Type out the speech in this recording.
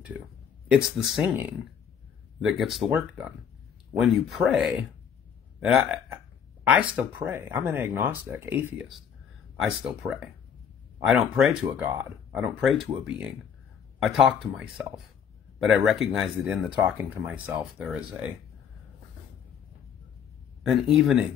To. It's the singing that gets the work done. When you pray, and I still pray. I'm an agnostic, atheist. I still pray. I don't pray to a god. I don't pray to a being. I talk to myself. But I recognize that in the talking to myself, there is an evening.